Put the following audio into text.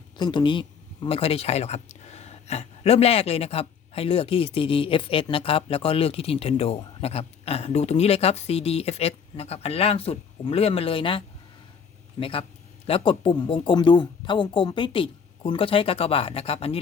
ซึ่งตรงนี้ไม่ค่อยได้ใช้หรอกครับ เริ่มแรกเลยนะครับ ให้เลือกที่ CDFS นะครับ แล้วก็เลือกที่ Nintendo นะครับดูตรงนี้เลยครับ CDFS นะครับ อันล่างสุดผมเลื่อนมาเลยนะ เห็นไหมครับ แล้วกดปุ่มวงกลมดู ถ้าวงกลมไม่ติด คุณก็ใช้กากบาทนะครับ อันนี้